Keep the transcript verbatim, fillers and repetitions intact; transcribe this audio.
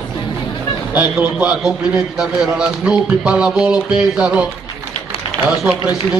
Eccolo qua, complimenti davvero alla Snoopy Pallavolo Pesaro, alla sua presidente.